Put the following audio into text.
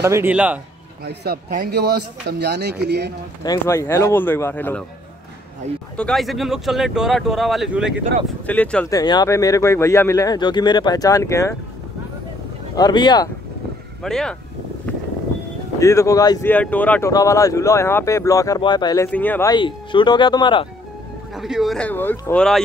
अभी ढीला भाई साहब, thank you boss समझाने के लिए। Thanks भाई। हेलो बोल दो एक बार। हेलो। तो गाइस अभी हम लोग चल रहे हैं टोरा टोरा वाले झूले की तरफ, चलिए चलते हैं। यहाँ पे मेरे को एक भैया मिले हैं जो कि मेरे पहचान के हैं। और भैया बढ़िया जी। देखो गाइस ये है टोरा टोरा वाला झूला। यहाँ पे ब्लॉकर बॉय पहले से ही है। भाई शूट हो गया तुम्हारा? अभी हो रहा है बॉस। हो रहा।